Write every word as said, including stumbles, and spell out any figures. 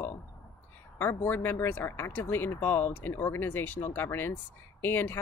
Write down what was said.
Our board members are actively involved in organizational governance and have.